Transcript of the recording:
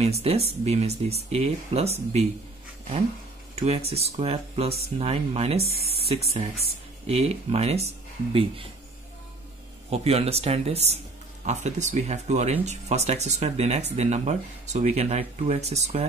Means this, b means this, a plus b, and 2x square plus 9 minus 6x, a minus b. Hope you understand this. After this we have to arrange first x square, then x, then number. So we can write 2x square.